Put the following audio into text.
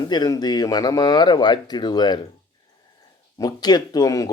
வந்திருந்து மனமாற வாழ்த்திடுவர். முக்கியத்துவம்.